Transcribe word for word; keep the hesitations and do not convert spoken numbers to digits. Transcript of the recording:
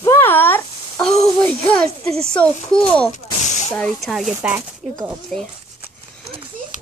But, oh my gosh, this is so cool. Sorry, Target back. You go up there.